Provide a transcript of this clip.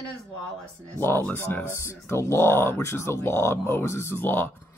Is lawlessness. Lawlessness. The law, which is the law, Moses' law.